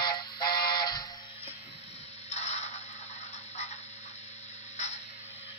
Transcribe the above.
(no speech)